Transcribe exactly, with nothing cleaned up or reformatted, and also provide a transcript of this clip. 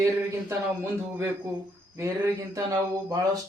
ಬೇರೆಯವರಿಗಿಂತ ನಾವು ಮುಂದೆ ಹೋಗಬೇಕು, ಬೇರೆಯವರಿಗಿಂತ ನಾವು ಬಹಳಷ್ಟು.